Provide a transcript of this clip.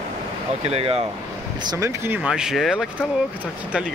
Olha que legal. Eles são bem pequenininhos, mas gela que tá louco. Tá aqui, tá ligado.